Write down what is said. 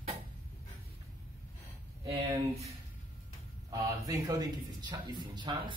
And the encoding is in chunks.